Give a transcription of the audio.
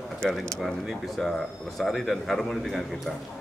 Agar lingkungan ini bisa lestari dan harmoni dengan kita.